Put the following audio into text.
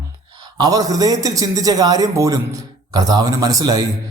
അവർ ഹൃദയത്തിൽ ചിന്തിച്ച കാര്യം പോലും കർത്താവിന് മനസ്സിലായി.